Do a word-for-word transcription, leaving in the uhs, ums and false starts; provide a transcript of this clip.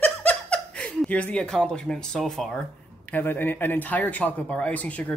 Here's the accomplishment so far. I have an, an entire chocolate bar, icing sugar,